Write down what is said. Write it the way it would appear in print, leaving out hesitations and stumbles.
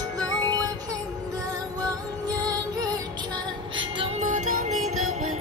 芦苇平淡，望眼欲穿，懂不懂你的温？